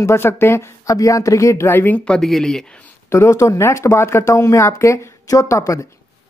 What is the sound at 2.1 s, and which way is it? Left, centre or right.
Speech, centre.